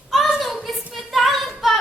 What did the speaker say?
Онуки спитали.